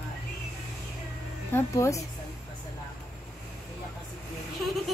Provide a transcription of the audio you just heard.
Tapos,